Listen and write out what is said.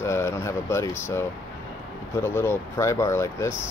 I don't have a buddy, so you put a little pry bar like this.